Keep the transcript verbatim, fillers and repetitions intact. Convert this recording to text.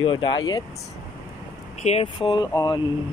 Your diet, careful on.